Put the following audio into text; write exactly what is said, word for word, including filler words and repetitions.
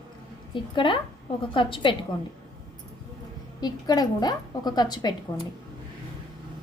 ఇక్కడ ఒక ఖర్చు పెట్టుకోండి, ఇక్కడ కూడా ఒక ఖర్చు పెట్టుకోండి.